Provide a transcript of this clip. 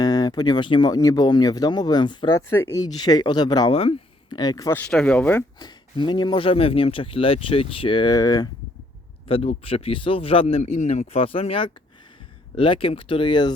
Ponieważ nie było mnie w domu, byłem w pracy i dzisiaj odebrałem kwas szczawiowy. My nie możemy w Niemczech leczyć według przepisów żadnym innym kwasem jak lekiem, który jest.